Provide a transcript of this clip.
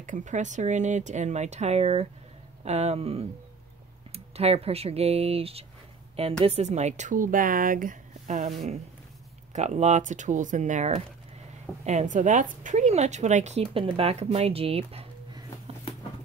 Compressor in it and my tire pressure gauge. And this is my tool bag. Got lots of tools in there. And so that's pretty much what I keep in the back of my Jeep.